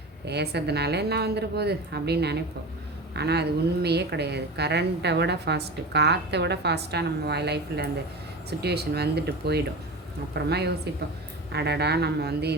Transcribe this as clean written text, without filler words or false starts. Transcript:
பேசுறதுனால என்ன வந்துட போகுது அப்படின்னு நினைப்போம். ஆனால் அது உண்மையே கிடையாது. கரண்ட்டை விட ஃபாஸ்ட்டு, காற்றை விட ஃபாஸ்ட்டாக நம்ம லைஃப்பில் அந்த சுச்சுவேஷன் வந்துட்டு போயிடும். அப்புறமா யோசிப்போம், அடடா நம்ம வந்து.